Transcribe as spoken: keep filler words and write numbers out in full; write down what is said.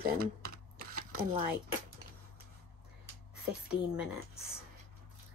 In like fifteen minutes.